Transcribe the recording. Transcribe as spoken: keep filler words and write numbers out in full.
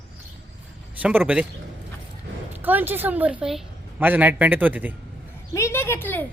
शंभर रुपये दे. कोणचे शंभर रुपये? माझ्या नाईट पॅन्टीत होते ते. मी नाही घेतले.